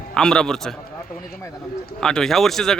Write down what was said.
अमरापूरचं. आठवणीचं मैदान आमचं. 8 ह्या वर्षीचं.